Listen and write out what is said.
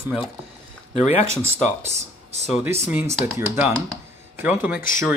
Milk, the reaction stops. So this means that you're done. If you want to make sure